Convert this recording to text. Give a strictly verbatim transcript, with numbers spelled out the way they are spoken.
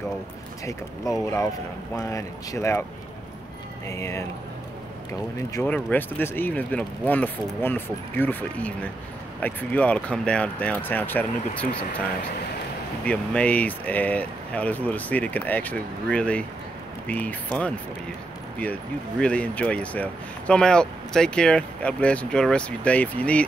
Go take a load off and unwind and chill out and go and enjoy the rest of this evening. It's been a wonderful, wonderful, beautiful evening. Like for you all to come down to downtown Chattanooga too sometimes. You'd be amazed at how this little city can actually really be fun for you. Be a, you'd really enjoy yourself. So I'm out. Take care. God bless. Enjoy the rest of your day. If you need